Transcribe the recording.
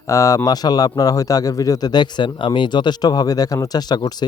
মাশাআল্লাহ, আপনারা হয়তো আগের ভিডিওতে দেখছেন, আমি যথেষ্টভাবে দেখানোর চেষ্টা করছি।